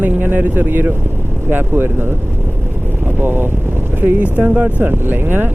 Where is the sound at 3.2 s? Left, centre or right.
Right.